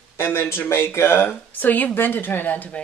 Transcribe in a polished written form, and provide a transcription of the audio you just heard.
And then Jamaica. So you've been to Trinidad and Tobago?